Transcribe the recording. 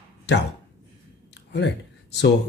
tau. All right, so